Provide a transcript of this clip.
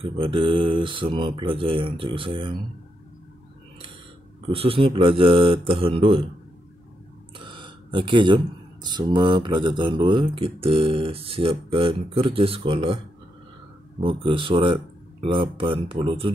Kepada semua pelajar yang cikgu sayang, khususnya pelajar tahun 2. Okey, jom semua pelajar tahun 2 kita siapkan kerja sekolah muka surat 87.